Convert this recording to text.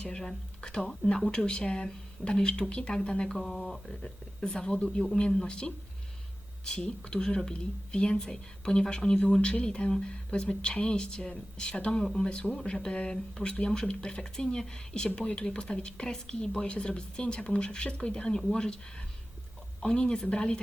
Że kto nauczył się danej sztuki, tak, danego zawodu i umiejętności? Ci, którzy robili więcej, ponieważ oni wyłączyli tę, powiedzmy, część świadomą umysłu, żeby po prostu ja muszę być perfekcyjnie i się boję tutaj postawić kreski, boję się zrobić zdjęcia, bo muszę wszystko idealnie ułożyć. Oni nie zebrali.